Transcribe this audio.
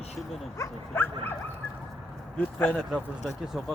İşim benim. Lütfen etrafınızdaki sokak.